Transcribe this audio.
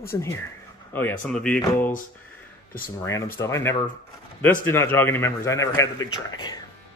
What's in here? Oh yeah, some of the vehicles, just some random stuff. This did not jog any memories. I never had the Bigtrak.